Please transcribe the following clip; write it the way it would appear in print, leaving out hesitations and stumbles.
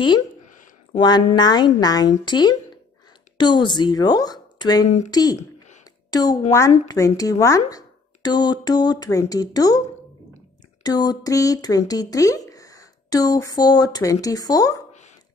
1 9 19, 2 0 20, 2 1 21, 2 2 22, 2 3 23, 2 4 24.